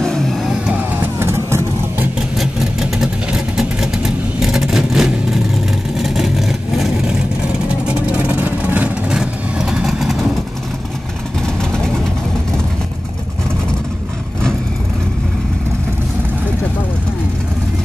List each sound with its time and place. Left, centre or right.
0.0 s vehicle: centre
0.4 s vehicle: centre
1.2 s vehicle: right
2.3 s vehicle: centre
7.8 s vehicle: right
9.1 s vehicle: centre
11.4 s vehicle: centre